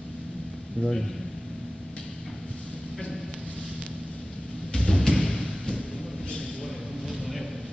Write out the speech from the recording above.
Izvolite.